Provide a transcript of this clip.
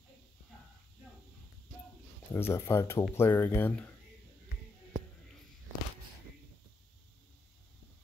There's that 5-tool player again.